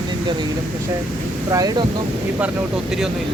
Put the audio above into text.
റീലും. പക്ഷേ റൈഡൊന്നും ഈ പറഞ്ഞ കൂട്ട് ഒത്തിരി ഒന്നും ഇല്ല.